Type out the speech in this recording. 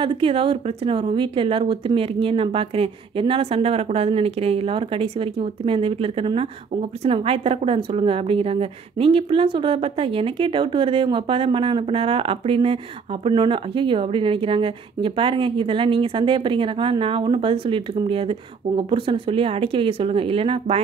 அதுக்கு ஏதாவது ஒரு பிரச்சனை வரும். வீட்டில் எல்லோரும் ஒத்துமையாக இருக்கீங்கன்னு நான் பார்க்குறேன், என்னால் சண்டை வரக்கூடாதுன்னு நினைக்கிறேன். எல்லோரும் கடைசி வரைக்கும் ஒத்துமையாக அந்த வீட்டில் இருக்கணும்னா உங்கள் பிரச்சனை வாய் தரக்கூடாதுன்னு சொல்லுங்கள் அப்படிங்கிறாங்க. நீங்கள் இப்படிலாம் சொல்கிறத பார்த்தா எனக்கே டவுட் வருதே, உங்கள் அப்பா தான் பணம் அனுப்புனாரா அப்படின்னு ஐயோ அப்படின்னு நினைக்கிறாங்க. இங்கே பாருங்கள், இதெல்லாம் நீங்கள் சந்தேகப்படுறீங்கிறக்கெல்லாம் நான் ஒன்றும் பதில் சொல்லிகிட்டு இருக்க முடியாது. உங்கள் புருஷனை சொல்லி அடக்கி வைக்க சொல்லுங்கள், இல்லைன்னா.